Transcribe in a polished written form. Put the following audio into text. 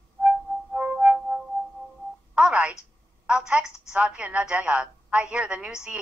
Alright. I'll text Satya Nadella. I hear the new